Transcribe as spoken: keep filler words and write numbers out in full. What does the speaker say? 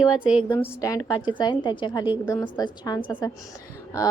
देवाचं एकदम स्टँड काचेचं आहे आणि त्याच्या खाली एकदम मस्त छान असं.